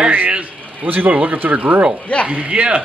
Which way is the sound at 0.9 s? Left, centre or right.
Right.